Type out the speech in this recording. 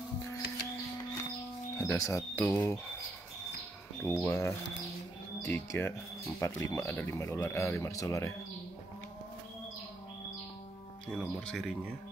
Ada 1, 2, 3, 4, 5, ada 5 dolar, 500 dolar ya. Ini nomor serinya.